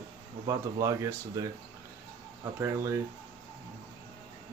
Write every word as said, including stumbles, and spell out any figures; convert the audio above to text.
About the vlog yesterday, apparently.